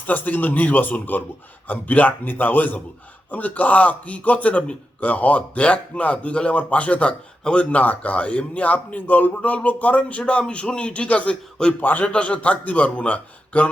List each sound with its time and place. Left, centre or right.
0.1 s a man's voice: left
7.8 s a man's voice: left
11.8 s speech: left
12.0 s a man's voice: left